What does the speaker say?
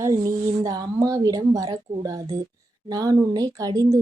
நீ இந்த அம்மாவிடம் வரக்கூடாது. நான் உன்னை கடிந்து.